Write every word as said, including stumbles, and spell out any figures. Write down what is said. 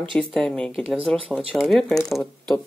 чистой омеги. Для взрослого человека это вот тот